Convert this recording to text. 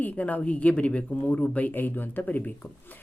ಈಗ ನಾವು ಹೀಗೆ ಬರಿಬೇಕು, 3/5 ಅಂತ ಬರಿಬೇಕು.